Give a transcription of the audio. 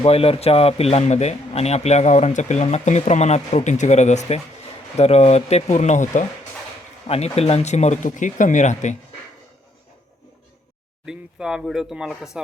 बॉयलरच्या पिल्लांमध्ये आणि आपल्या गावरानच्या पिल्लांना कमी प्रमाणात प्रोटीनची गरज असते, तर ते पूर्ण होतं आणि पिल्लांची मरतूक ही कमी राहते. ब्रीडिंगचा व्हिडिओ तुम्हाला कसा